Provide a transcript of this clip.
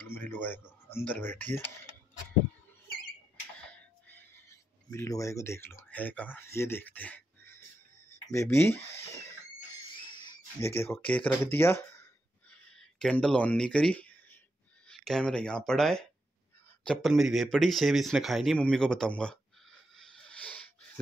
मेरी लुगाई को अंदर बैठी है, मेरी लुगाई को देख लो है कहाँ, ये देखते हैं। बेबी ये देखो केक रख दिया, कैंडल ऑन नहीं करी, कैमरा यहाँ पड़ा है, चप्पल मेरी वे पड़ी, सेब इसने खाई नहीं, मम्मी को बताऊंगा।